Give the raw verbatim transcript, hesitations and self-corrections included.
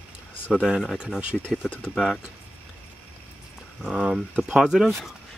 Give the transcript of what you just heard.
So then I can actually tape it to the back. Um, the positive.